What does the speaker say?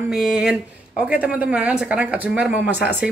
Amin. Oke teman-teman, sekarang Kak Jumar mau masak.